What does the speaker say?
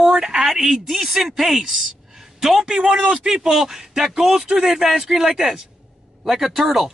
Forward at a decent pace. Don't be one of those people that goes through the advanced screen like this, like a turtle.